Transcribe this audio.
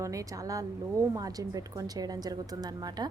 చాలా లో మార్జిన్ పెట్టుకొని చేయడం జరుగుతుందన్నమాట.